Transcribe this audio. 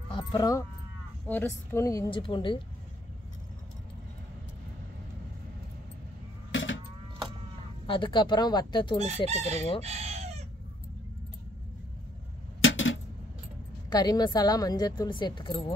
அப்புறம் ஒரு ஸ்பூன் இஞ்சி பூண்டு, அதுக்கப்புறம் வத்தத்தூள் சேர்த்துக்கிடுவோம். கறி மசாலா மஞ்சத்தூள் சேர்த்துக்கிடுவோம்.